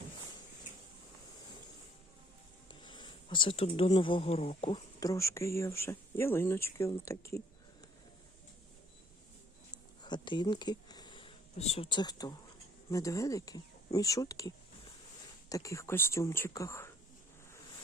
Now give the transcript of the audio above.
Оце тут до Нового року трошки є вже. Ялиночки вон такі. Хатинки. Ось це хто? Медведики? Мішутки? В таких костюмчиках.